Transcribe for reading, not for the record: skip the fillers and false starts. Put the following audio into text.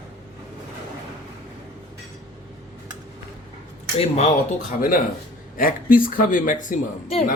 এই মা অত খাবে না, এক পিস খাবে ম্যাক্সিমাম। না।